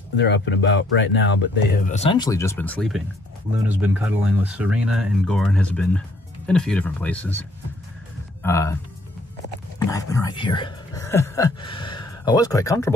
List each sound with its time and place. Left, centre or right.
0.2 s speech: left; by 8.7 s centre
9.8 s speech: centre